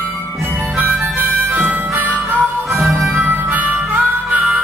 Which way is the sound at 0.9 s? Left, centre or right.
Right.